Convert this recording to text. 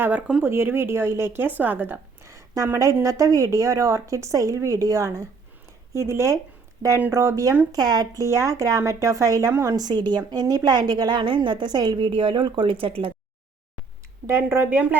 എല്ലാവർക്കും പുതിയൊരു വീഡിയോയിലേക്ക് സ്വാഗതം. നമ്മുടെ ഇന്നത്തെ വീഡിയോ ഒരു orchid sale video ആണ്. ഇതിലെ ഡെൻഡ്രോബിയം, കാറ്റ്ലിയ, ഗ്രാമറ്റോഫൈലം, ഓൺസീഡിയം എന്നീ പ്ലാന്റുകളാണ് ഇന്നത്തെ സെയിൽ വീഡിയോയിൽ ഉൾക്കൊള്ളിച്ചിട്ടുള്ളത്. ഡെൻഡ്രോബിയം.